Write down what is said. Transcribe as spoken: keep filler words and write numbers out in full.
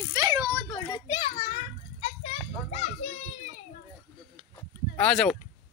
Vélo dans le terrain. Un zéro.